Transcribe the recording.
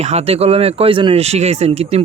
হাতে কলমে কয়জনের শিখাইছেন কৃত্রিম?